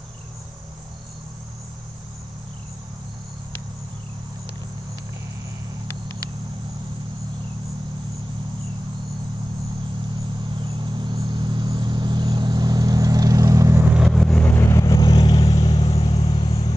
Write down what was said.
(no speech)